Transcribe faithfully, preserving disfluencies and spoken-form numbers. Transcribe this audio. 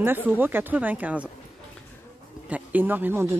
neuf euros quatre-vingt-quinze. T'as énormément de